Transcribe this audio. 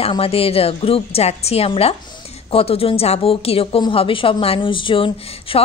আমাদের গ্রুপ যাচ্ছি আমরা, কতজন যাব, কীরকম হবে সব মানুষজন, সব।